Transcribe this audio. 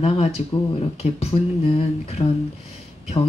않아가지고 이렇게 붓는 그런 병.